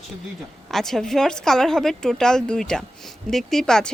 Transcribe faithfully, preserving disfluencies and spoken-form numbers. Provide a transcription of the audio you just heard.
দুইটা। আচ্ছা viewers, colour হবে টোটাল দুইটা, দেখতেই পাচ্ছেন।